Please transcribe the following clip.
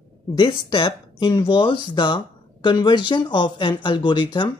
This step involves the conversion of an algorithm.